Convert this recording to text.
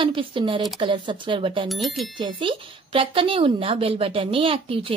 కనిపిస్తున్న red colour subscribe button ని click చేసి ప్రక్కనే ఉన్న బెల్ బటన్ ని యాక్టివ్ చేయండి.